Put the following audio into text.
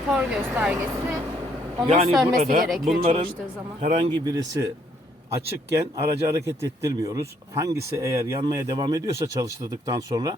Motor göstergesi. Onun Yani burada sönmesi gerekiyor bunların çalıştığı zaman. Herhangi birisi açıkken aracı hareket ettirmiyoruz. Hangisi eğer yanmaya devam ediyorsa çalıştırdıktan sonra.